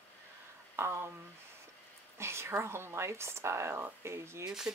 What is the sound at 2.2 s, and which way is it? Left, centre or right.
Speech, right.